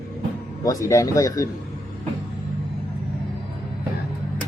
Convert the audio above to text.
ตัวสีแดงนี่ก็จะขึ้น